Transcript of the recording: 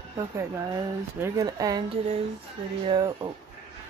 Okay guys, we're gonna end today's video. Oh.